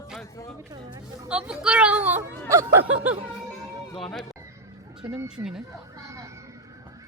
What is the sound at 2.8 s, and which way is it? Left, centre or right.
Snicker, right.